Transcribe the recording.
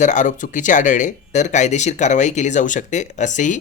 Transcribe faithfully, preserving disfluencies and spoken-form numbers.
जर आरोप चुकीचे आढळले तर कायदेशीर कारवाई केली जाऊ शकते, असेही.